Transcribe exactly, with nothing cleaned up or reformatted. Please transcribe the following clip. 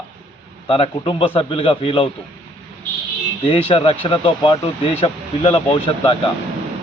తన కుటుంబ సభ్యులుగా ఫీల్ అవుతూ, దేశ రక్షణతో పాటు దేశ పిల్లల భవిష్యత్ దాకా.